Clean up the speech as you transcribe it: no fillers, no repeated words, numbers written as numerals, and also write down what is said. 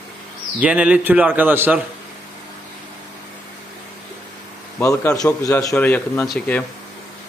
Geneli tül arkadaşlar. Balıklar çok güzel. Şöyle yakından çekeyim.